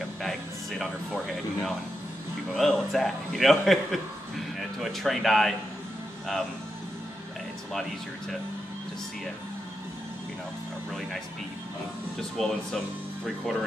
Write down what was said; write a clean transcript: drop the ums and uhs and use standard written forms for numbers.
A bag zit on her forehead, you know, and people go, oh, what's that? You know? And to a trained eye, it's a lot easier to see a really nice bead. Just welding some 3/4.